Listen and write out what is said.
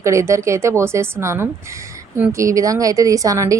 ఇక్కడ ఇద్దరికి అయితే పోసేస్తున్నాను. ఇంక ఈ విధంగా అయితే తీసానండి.